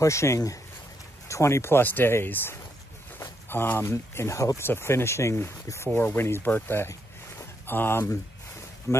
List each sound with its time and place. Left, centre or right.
0.0 s speech: left
6.5 s a sound: left
7.7 s speech: left
8.9 s speech: left